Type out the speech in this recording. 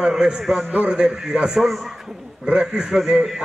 Resplandor del Girasol, registro de